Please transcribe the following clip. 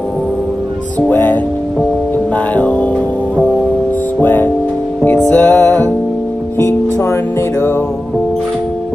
Sweat, in my own sweat. It's a heat tornado.